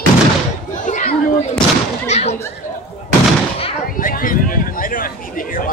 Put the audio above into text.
I don't need to hear.